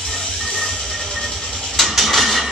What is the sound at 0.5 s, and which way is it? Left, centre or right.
Music, centre.